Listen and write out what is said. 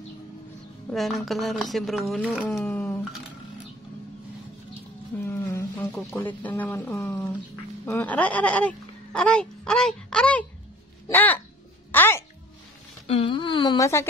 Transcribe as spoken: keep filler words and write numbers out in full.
Wala nang kalaro si Bruno, oh. Hmm, ang kukulit na naman, oh. Oh, aray, aray, aray. Aray, aray, aray. Na! Ay! Mm, masakit.